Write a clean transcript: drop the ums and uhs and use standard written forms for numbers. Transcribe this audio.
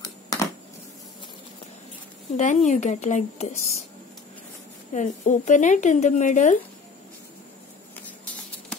Then you get like this. Then open it in the middle.